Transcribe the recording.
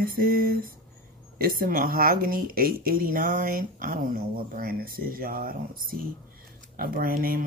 This is. It's a mahogany 889. I don't know what brand this is, y'all. I don't see a brand name.